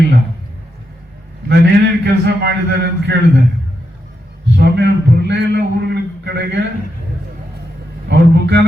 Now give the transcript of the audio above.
ಇಲ್ಲ. ನಾನೇನೇನು ಕೆಲಸ ಮಾಡಿದ್ದಾರೆ ಅಂತ ಕೇಳಿದೆ. ಸ್ವಾಮಿ, ಅವ್ರು ಬರಲೇ ಇಲ್ಲ ಊರುಗಳ ಕಡೆಗೆ. ಅವ್ರ ಮುಖ.